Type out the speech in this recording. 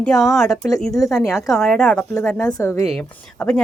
ആ അടപ്പിൽ ഇതിൽ തന്നെ ആ കായയുടെ അടപ്പിൽ തന്നെ സെർവ് ചെയ്യും. അപ്പം.